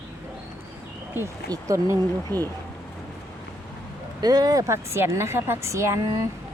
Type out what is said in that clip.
พี่อีกต้นหนึ่งอยู่พี่ เออผักเสียนนะคะผักเสียน